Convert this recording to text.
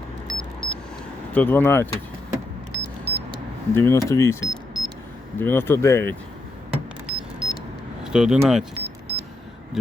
112, 98, 99, 111.